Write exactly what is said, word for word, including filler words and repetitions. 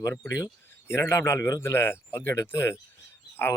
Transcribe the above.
மறுபடியும் இரண்டாம் நாள் விருந்தில் பங்கெடுத்து. அவங்க.